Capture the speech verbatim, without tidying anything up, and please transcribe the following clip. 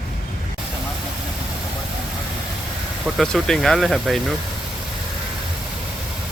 Photo shooting હાલે છે ભાઈનું.